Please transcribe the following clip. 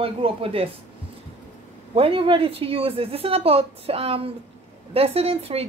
I grew up with this. When you're ready to use this, this is about, they said in 3